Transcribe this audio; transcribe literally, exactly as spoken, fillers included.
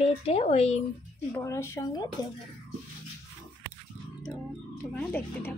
বেটে ওই বড়ার সঙ্গে দেবো। তো তোমরা দেখতে থাকো।